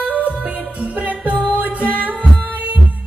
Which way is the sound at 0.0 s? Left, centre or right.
Right.